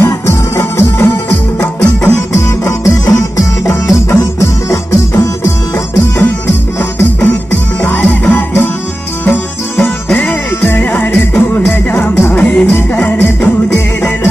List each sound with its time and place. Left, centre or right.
0.0 s music: left
4.2 s music: left
6.1 s music: left
7.8 s music: left
10.1 s music: left